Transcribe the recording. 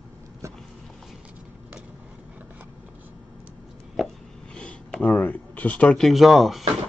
All right, to start things off,